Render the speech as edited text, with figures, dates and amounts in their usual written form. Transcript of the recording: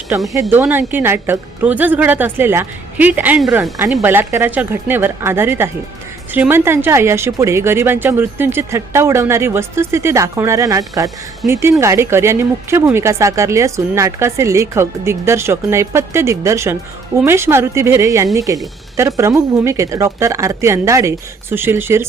हे दोन अंकी नाटक रोजच घडत असलेल्या hit and run आणि बलात्काराच्या घटनेवर आधारित आहे. श्रीमंतांच्या अय्याशीपुढे गरिबांच्या मृत्यूंची थट्टा उडवणारी वस्तुस्थिती दाखवणाऱ्या नाटकात नितीन गाडेकर यांनी मुख्य भूमिका साकारली असून नाटकाचे लेखक, दिग्दर्शक, नैपथ्य दिग्दर्शन उमेश मारुती भेरे यांनी केले, तर प्रमुख भूमिकेत डॉक्टर आरती अंदाडे, सुशील.